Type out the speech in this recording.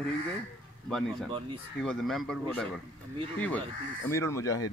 تحریک دے بانی سن۔ بانی سی۔ He was a member, whatever. He was Amir ul Mujahideen.